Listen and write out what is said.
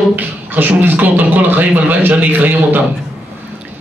חשוב לזכור אותם כל החיים, הלוואי שאני אקיים אותם.